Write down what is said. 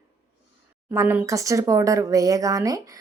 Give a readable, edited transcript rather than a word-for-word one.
మనం custard powder వేయగానే.